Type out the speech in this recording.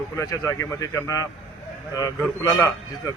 घरकुलाच्या जागेमध्ये त्यांना घरकुलाला जिथं